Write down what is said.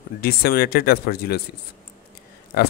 Disseminated aspergillosis.